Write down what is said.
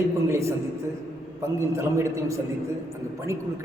பங்களை சந்தித்து, பங்கின் தலைமையிடத்தையும் சந்தித்து, அங்கு பணிக்குழுக்கள்.